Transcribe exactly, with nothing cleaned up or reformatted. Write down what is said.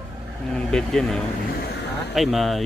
Yung bed yan eh. Oh. Ay, ma.